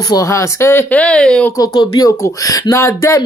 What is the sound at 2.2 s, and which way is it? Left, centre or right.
Speech, left.